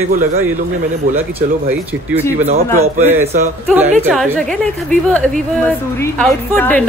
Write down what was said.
को लगा ये लोग ने, मैंने बोला कि चलो भाई चिट्टी विट्टी बनाओ प्रॉपर ऐसा। तो हमने चार जगह, like we were out for dinner.